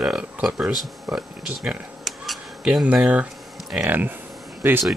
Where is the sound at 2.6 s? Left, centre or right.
Centre.